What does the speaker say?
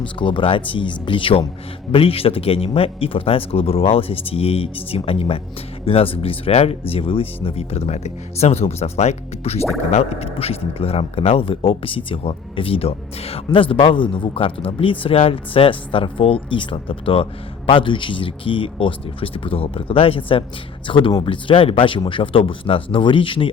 З колаборації з Блічом. Бліч — це таке аніме, і Fortnite сколаборувалися з цим аніме. І у нас в Blitz Royale з'явились нові предмети. Саме тому постав лайк, підпишись на канал і підпишись на мій телеграм-канал в описі цього відео. У нас додали нову карту на Blitz Royale, це Starfall Island, тобто падаючі зірки острів, щось типу того перекладається це. Заходимо в Blitz Royale, бачимо, що автобус у нас новорічний.